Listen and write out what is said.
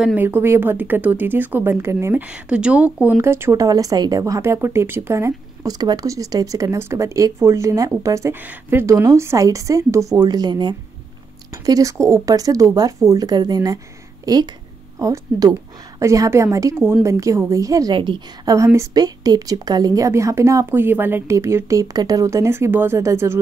मेरे को भी ये बहुत दिक्कत होती थी इसको बंद करने में। तो जो कोन का छोटा वाला साइड है वहाँ पे आपको टेप चिपकाना है। उसके बाद कुछ इस टाइप से करना है। उसके बाद एक फोल्ड लेना है ऊपर से, फिर दोनों साइड से दो फोल्ड लेने हैं, फिर इसको ऊपर से दो बार फोल्ड कर देना है, एक और दो। और यहाँ पे हमारी कोन बनके हो गई है रेडी। अब हम इस पे टेप चिपका लेंगे। अब यहाँ पे ना आपको ये वाला टेप, ये टेप कटर होता है ना, इसकी बहुत ज़्यादा ज़रूरत।